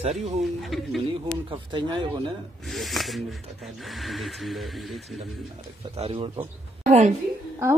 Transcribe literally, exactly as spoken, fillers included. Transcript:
ይሁን ምን ይሁን ከፍተኛ የሆነ የፊትም እብጠት አለ። እንዴት እንዴት እንደምናደርግ ፈጣሪ ወርቀው። አሁን።